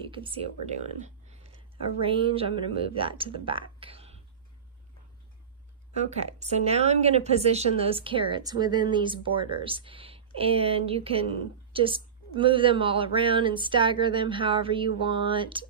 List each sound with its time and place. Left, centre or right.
0.0 s speech: centre
5.9 s speech: centre